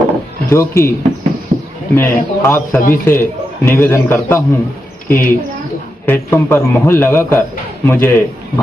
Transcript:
जो कि मैं आप सभी से निवेदन करता हूं कि हैंडपंप पर मोहर लगाकर मुझे।